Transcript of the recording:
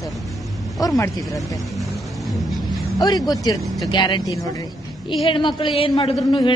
ಅವ್ರು ಮಾಡ್ತಿದ್ರಂತೆ. ಅವ್ರಿಗೆ ಗೊತ್ತಿರ್ತಿತ್ತು ಗ್ಯಾರಂಟಿ. ನೋಡ್ರಿ, ಈ ಹೆಣ್ಮಕ್ಳು ಏನು ಮಾಡಿದ್ರು.